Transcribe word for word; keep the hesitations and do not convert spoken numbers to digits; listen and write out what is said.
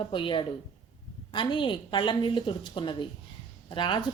పోయాడు అని కళ్ళనీళ్లు తుడుచుకున్నది. రాజు.